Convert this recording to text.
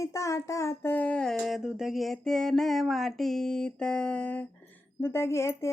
ताटात, दूध घेते न वाटीत, दूध घेते.